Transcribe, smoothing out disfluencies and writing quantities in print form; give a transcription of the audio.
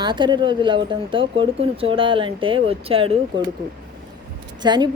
ఆఖరి రోజులు అవటంతో కొడుకును చూడాలంటే వచ్చాడు కొడుకు.